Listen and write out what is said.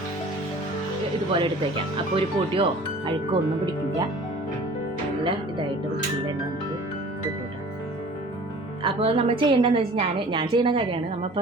ഇതുപോലെ എടുത്തേക്കാം. അപ്പോൾ ഒരു പൊടിയോ അഴുക്കോ ഒന്നും പിടിക്കില്ല. നല്ല ഇതായിട്ട് വൃത്തിയിൽ തന്നെ നമുക്ക് കിട്ടും കേട്ടോ. അപ്പോൾ നമ്മൾ ചെയ്യേണ്ടതെന്ന് വെച്ചാൽ ഞാൻ ചെയ്യുന്ന കാര്യമാണ്. നമ്മളിപ്പോൾ.